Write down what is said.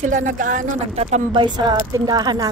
Sila nagtatambay sa tindahan.